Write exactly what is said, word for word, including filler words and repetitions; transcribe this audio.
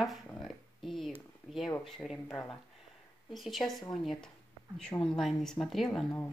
И я его все время брала. И сейчас его нет. Еще онлайн не смотрела, но.